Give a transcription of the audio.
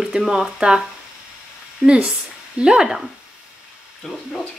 Ultimata myslördagen. Det låter bra tycker.